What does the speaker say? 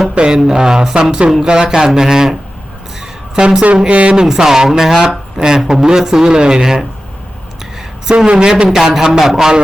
เป็นซัมซุงก็แล้วกันนะฮะ ซัมซุง A12 นะครับผมเลือกซื้อเลยนะฮะ ซึ่งตรงนี้เป็นการทำแบบออน